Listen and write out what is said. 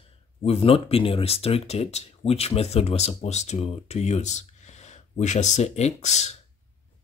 We've not been restricted which method we're supposed to use. We shall say x.